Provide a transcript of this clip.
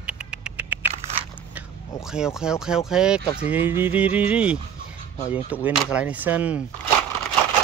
OK OK OK OK កប់ស៊ីរីរីរីរីហើយយើងទុកវានៅកន្លែងនេះសិន។